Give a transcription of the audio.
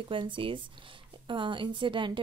Frequencies incident.